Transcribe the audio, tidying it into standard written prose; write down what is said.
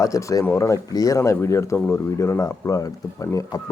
Watch time வரும். நான் கிளியராக நான் வீடியோ எடுத்து உங்களுக்கு ஒரு வீடியோவில் நான் அப்லோட் எடுத்து பண்ணி.